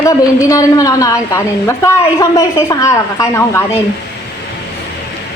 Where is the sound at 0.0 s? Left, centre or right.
Centre.